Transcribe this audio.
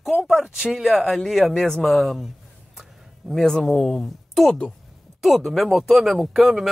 Compartilha ali a mesmo tudo, mesmo motor, mesmo câmbio,